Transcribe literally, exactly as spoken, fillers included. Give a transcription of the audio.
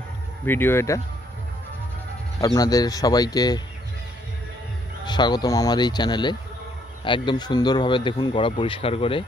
Video এটা। আপনাদের সবাইকে স্বাগতম আমার এই চ্যানেলে। একদম সুন্দরভাবে দেখুন গড়া পরিষ্কার করে।